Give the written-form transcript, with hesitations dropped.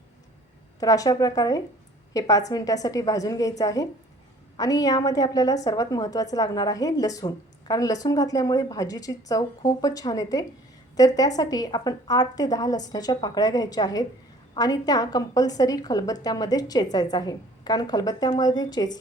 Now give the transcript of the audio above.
तर अशा प्रकारे हे 5 मिनिटांसाठी भाजून घ्यायचं आहे. आणि यामध्ये आपल्याला सर्वात महत्त्वाचं लागणार आहे लसूण, कारण लसूण घातल्यामुळे भाजीची चव खूपच छान येते. तर त्यासाठी आपण 8 ते 10 लसणाच्या पाकळ्या घ्यायच्या आहेत आणि त्या कंपल्सरी खलबत्त्यामध्ये चेचायचं आहे, कारण खलबत्त्यामध्ये.